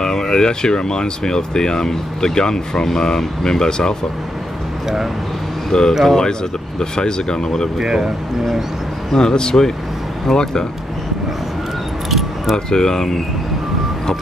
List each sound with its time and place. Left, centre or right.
0.0 s speech: centre
5.7 s speech: centre
7.8 s speech: centre
9.1 s speech: centre
12.1 s keys jangling: centre
12.5 s speech: centre